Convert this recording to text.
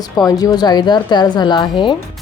Spongy व जाळीदार तयार झाला आहे.